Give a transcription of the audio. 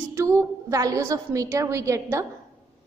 Two values of meter we get the